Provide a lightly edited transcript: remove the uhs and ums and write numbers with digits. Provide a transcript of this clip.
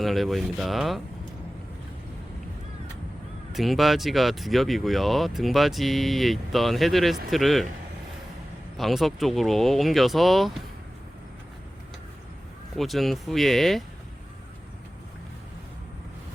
레버입니다. 등받이가 두 겹이고요. 등받이에 있던 헤드레스트를 방석 쪽으로 옮겨서 꽂은 후에.